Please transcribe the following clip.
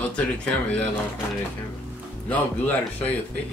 Go to the camera. You gotta go in front of the camera. No, you gotta show your face.